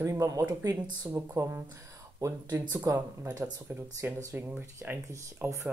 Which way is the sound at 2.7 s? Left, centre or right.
Right.